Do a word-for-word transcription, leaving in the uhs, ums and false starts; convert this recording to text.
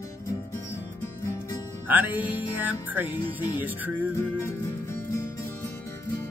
Honey, I'm crazy, it's true.